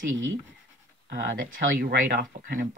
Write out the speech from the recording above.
See that tell you right off what kind of